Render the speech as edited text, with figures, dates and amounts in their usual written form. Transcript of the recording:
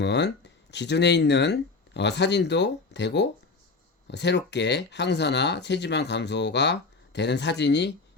기존에 있는 사진도 되고 새롭게 항산화 체지방 감소가 되는 사진이.